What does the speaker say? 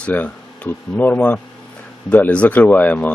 Все тут норма. Далі закриваємо.